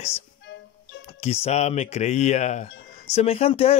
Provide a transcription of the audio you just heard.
Quizá me creía semejante a